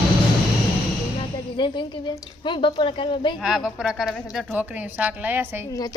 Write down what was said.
માતાજી, જય પિંકી બેન. હું બપોરા કરવા બેસી. હા, બપોરા કરવા બેઠા. તો ઢોકળીનું શાક લાયા છે.